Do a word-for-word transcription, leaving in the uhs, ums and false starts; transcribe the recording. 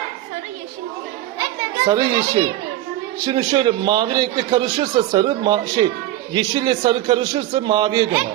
Sarı, yeşil. Sarı, yeşil. Şimdi şöyle mavi renkle karışırsa sarı, ma- şey yeşille sarı karışırsa maviye döner.